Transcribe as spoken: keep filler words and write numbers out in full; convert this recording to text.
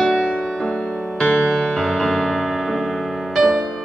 (no speech)